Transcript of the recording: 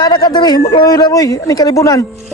Ara ka diri, maglaroy-laroy ani kalibunan.